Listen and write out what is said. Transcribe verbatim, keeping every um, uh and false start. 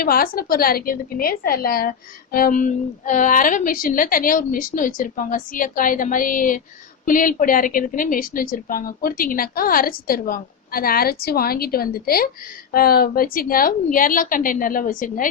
வாசனை பொருள் அரைக்கிறதுக்குன்னே சில அரவை மிஷினில் தனியாக ஒரு மிஷின் வச்சுருப்பாங்க. சீயக்காய் இதை மாதிரி குளியல் பொடி அரைக்கிறதுக்குன்னே மிஷின் வச்சுருப்பாங்க. கொடுத்தீங்கன்னாக்கா அரைச்சி தருவாங்க. அதை அரைச்சி வாங்கிட்டு வந்துட்டு வச்சுங்க, ஏர்லாக் கண்டெய்னரில் வச்சுங்க.